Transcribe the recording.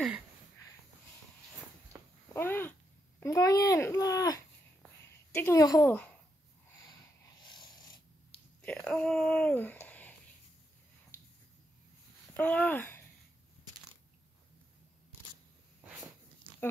Ah, I'm going in. Ah, digging a hole. Oh. Ah.